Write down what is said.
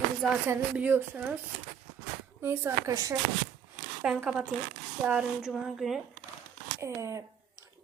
Zaten biliyorsunuz. Neyse arkadaşlar, ben kapatayım. Yarın cuma günü.